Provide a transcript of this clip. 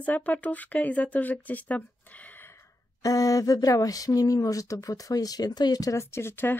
Za paczuszkę i za to, że gdzieś tam wybrałaś mnie, mimo że to było Twoje święto. Jeszcze raz Ci życzę